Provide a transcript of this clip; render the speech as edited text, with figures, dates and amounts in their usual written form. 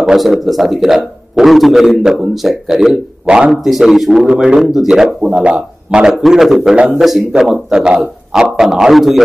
பாசுரத்துல சாதிக்கிறார். பொழுது மெலிந்த புஞ்சக்கரில் வான்திசை சூழுமெழுந்து திறப்பு நலா மல கீழது பிளந்த சிங்கமொத்ததால் அப்பன் ஆழ்துய.